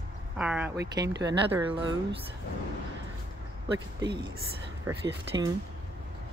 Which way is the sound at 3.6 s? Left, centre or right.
Centre.